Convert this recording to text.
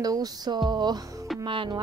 Uso manual.